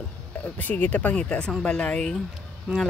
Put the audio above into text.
Sige ta pangita sang balay. Mga.